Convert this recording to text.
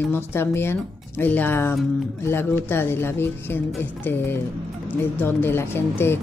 Tenemos también la Gruta de la Virgen, donde la gente